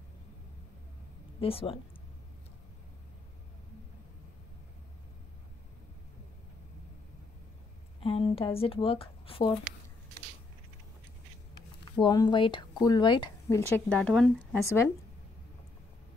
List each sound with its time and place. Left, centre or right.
1.4 s speech: left
8.0 s speech: left
11.8 s speech: centre